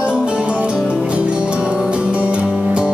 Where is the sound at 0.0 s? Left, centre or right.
Right.